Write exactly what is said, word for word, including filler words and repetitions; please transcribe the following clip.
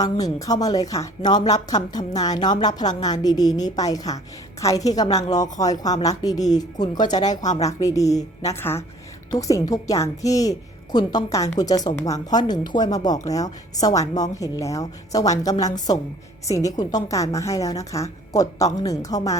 หนึ่งเข้ามาเลยค่ะ น้อมรับคำทำนาย น้อมรับพลังงานดีๆ นี้ไปค่ะ ใครที่กำลังรอคอยความรักดีๆ คุณก็จะได้ความรักดีๆนะคะ ทุกสิ่งทุกอย่างที่คุณต้องการคุณจะสมหวังเพราะหนึ่งถ้วยมาบอกแล้ว สวรรค์มองเห็นแล้ว สวรรค์กำลังส่งสิ่งที่คุณต้องการมาให้แล้วนะคะ กดตองหนึ่งเข้ามา